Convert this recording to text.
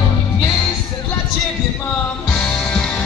Miejsce dla ciebie mam.